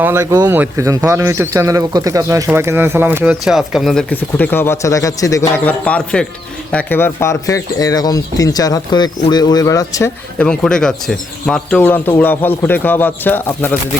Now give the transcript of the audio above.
আসসালামু আলাইকুম, with pigeon farm YouTube চ্যানেলের পক্ষ থেকে আপনারা সবাইকে জানাই সালাম শুভেচ্ছা। আজকে আপনাদের কিছু খুঁটে খাওয়া বাচ্চা দেখাচ্ছি। দেখুন একেবারে পারফেক্ট, একেবারে পারফেক্ট, এরকম 3-4 হাত করে উড়ে উড়ে বেড়াচ্ছে এবং খুঁটে খাচ্ছে। মাত্র উড়ান্ত উড়াফল খুঁটে খাওয়া বাচ্চা। আপনারা যদি